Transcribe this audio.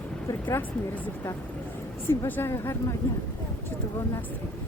Прекрасний результат. Всім бажаю гарного дня, чудового настрою.